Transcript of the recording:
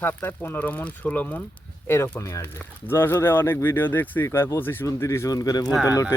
সপ্তাহে 15 মণ 16 মণ এরকমই আসবে। যশোরে অনেক ভিডিও দেখছি, কয় 25 মণ 30 মণ করে পটল ওঠে।